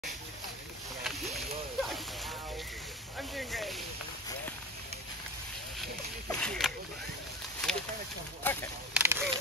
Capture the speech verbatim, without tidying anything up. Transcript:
I'm doing great. Okay.